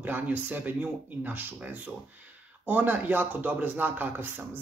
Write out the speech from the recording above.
Branio sebe, nju i našu vezu. Ona jako dobro zna kakav sam.